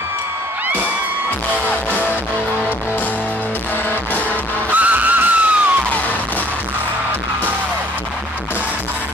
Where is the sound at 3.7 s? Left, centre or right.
Left.